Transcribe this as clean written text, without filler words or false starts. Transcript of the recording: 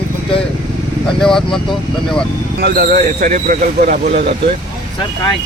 तुमचे धन्यवाद म्हणतो. धन्यवाद. दादा, SRA प्रकल्प राबवला जातोय. सर, काय?